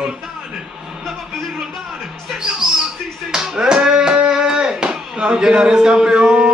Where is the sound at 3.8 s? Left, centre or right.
Centre.